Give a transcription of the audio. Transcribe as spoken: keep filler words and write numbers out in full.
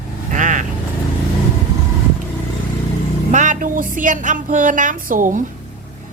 อ่า มาดูเซียนอำเภอน้ำโสม